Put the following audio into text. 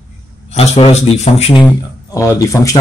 As far as the functioning or the functionality